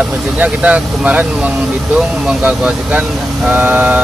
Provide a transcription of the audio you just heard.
Prinsipnya kita kemarin menghitung, mengkalkulasikan.